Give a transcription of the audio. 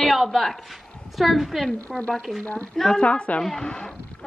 They all bucked. Storm and Finn were bucking back. No, That's awesome.